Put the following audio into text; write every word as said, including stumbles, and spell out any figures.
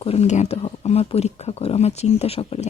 জ্ঞাত হও, আমার পরীক্ষা করো, আমার চিন্তা সকল।